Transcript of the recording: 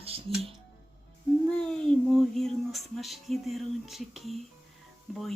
Смачні, неймовірно смачні дерунчики, бо